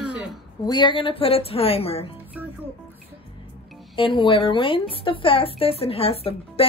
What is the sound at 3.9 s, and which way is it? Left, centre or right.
Speech, centre.